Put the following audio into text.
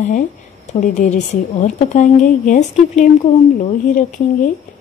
है। थोड़ी देर इसे और पकाएंगे। गैस की फ्लेम को हम लो ही रखेंगे।